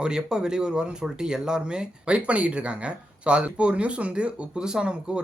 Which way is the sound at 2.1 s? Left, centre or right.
Right.